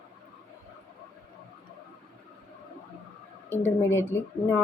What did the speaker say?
Intermediately.